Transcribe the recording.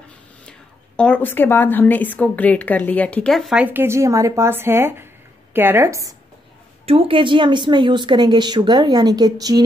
और उसके बाद हमने इसको ग्रेट कर लिया, ठीक है। 5 kg हमारे पास है कैरेट्स, 2 kg हम इसमें यूज़ करेंगे शुगर यानी कि चीनी।